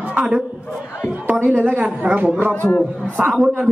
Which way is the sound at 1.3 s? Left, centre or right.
Right.